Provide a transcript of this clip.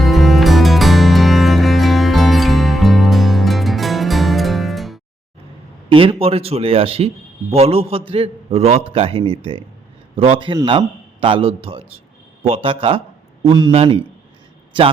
এরপরে চলে আসি বলভদ্রের রথ কাহিনীতে। রথের নাম তালধ্বজ, পতাকা উন্নানি।